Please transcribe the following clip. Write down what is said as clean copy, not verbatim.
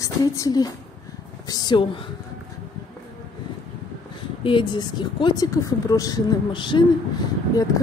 Встретили все. И одесских котиков, и брошенные машины, и